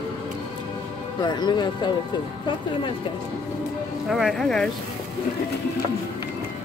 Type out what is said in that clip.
Right, I'm gonna sell it too. Talk to the mic, guys. All right, hi guys.